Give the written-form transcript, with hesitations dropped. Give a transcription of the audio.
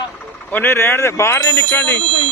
اوہنے رہن دے، باہر نہیں نکلنی۔